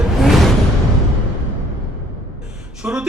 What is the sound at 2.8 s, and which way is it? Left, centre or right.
Speech, centre.